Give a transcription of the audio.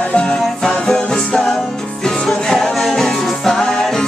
Fight for this love. If it's worth having, it's worth fighting.